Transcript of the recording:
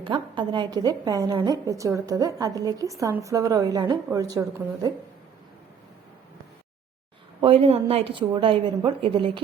അതിനായിട്ടിത് പാനാണ് വെച്ച് കൊടുത്തത്. അതിലേക്ക് സൺഫ്ലവർ ഓയിലാണ് ഒഴിച്ചു കൊടുക്കുന്നത്. ഓയിൽ നന്നായിട്ട് ചൂടായി വരുമ്പോൾ ഇതിലേക്ക്